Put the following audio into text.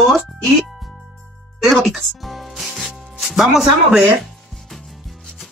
2 y 3 gotitas. Vamos a mover.